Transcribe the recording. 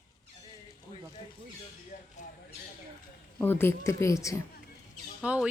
ও দেখতে পেয়েছে।